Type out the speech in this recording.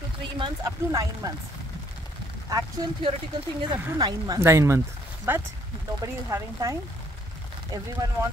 To 3 months, up to 9 months. Actual theoretical thing is up to 9 months. 9 month. But nobody is having time. Everyone wants.